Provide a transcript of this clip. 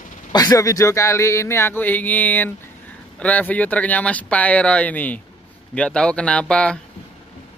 Pada video kali ini aku ingin review truknya Mas Pairo ini. Nggak tahu kenapa.